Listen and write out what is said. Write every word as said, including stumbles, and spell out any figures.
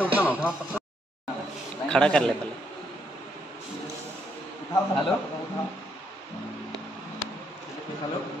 उठाना उठा। खड़ा कर ले पहले। हेलो। हेलो।